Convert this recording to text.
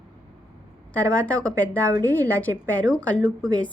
తర్వాత ఒక పెద్ద ఆవిడ ఇలా చెప్పారు, కల్లుప్పు వేసి.